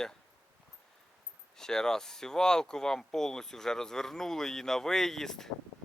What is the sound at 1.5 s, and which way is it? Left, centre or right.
Speech, centre.